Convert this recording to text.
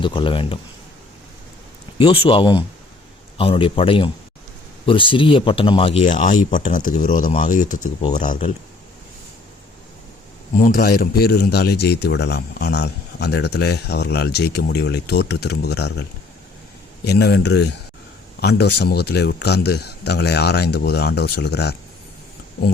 கொள்ள வேண்டும். யோசுவாவும் அவனுடைய படையும் ஒரு சிறிய பட்டணமாகிய ஆயி பட்டணத்துக்கு விரோதமாக யுத்தத்துக்கு போகிறார்கள். 3000 பேர் இருந்தாலே ஜெயித்து விடலாம். ஆனால் அந்த இடத்துல அவர்களால் ஜெயிக்க முடியவில்லை, தோற்று திரும்புகிறார்கள். என்னவென்று ஆண்டவர் சமூகத்தில் உட்கார்ந்து தங்களை ஆராய்ந்த போது ஆண்டவர் சொல்கிறார்,